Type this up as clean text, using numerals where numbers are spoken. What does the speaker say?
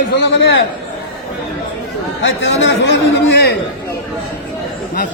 16 করে। এই 13 টাকা 16 দিন।